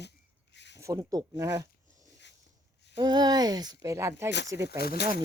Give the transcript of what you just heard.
ฝนตกนะคะ เอ้ย สิไปร้านไทยก็สิได้ไปบ่เนาะนี่